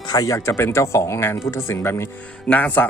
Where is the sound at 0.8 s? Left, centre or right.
Left.